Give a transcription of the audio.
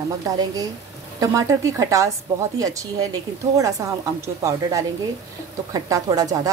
नमक डालेंगे। टमाटर की खटास बहुत ही अच्छी है, लेकिन थोड़ा सा हम अमचूर पाउडर डालेंगे तो खट्टा थोड़ा ज़्यादा।